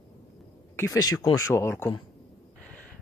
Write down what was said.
كيفاش يكون شعوركم؟